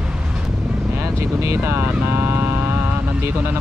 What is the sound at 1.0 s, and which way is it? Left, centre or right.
Speech, right.